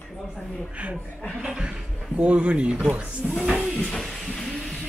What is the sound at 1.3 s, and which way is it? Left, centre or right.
Speech, right.